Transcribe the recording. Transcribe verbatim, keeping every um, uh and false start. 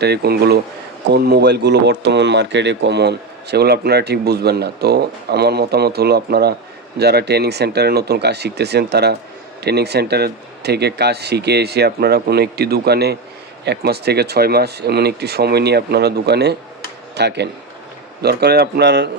কোনগুলো, কোন মোবাইলগুলো বর্তমান মার্কেটে কমন, সেগুলো আপনারা ঠিক বুঝবেন না। তো আমার মতামত হলো, আপনারা যারা ট্রেনিং সেন্টারে নতুন কাজ শিখতেছেন, তারা ট্রেনিং সেন্টার থেকে কাজ শিখে এসে আপনারা কোনো একটি দোকানে এক মাস থেকে ছয় মাস এমন একটি সময় নিয়ে আপনারা দোকানে থাকেন। দরকার আপনার।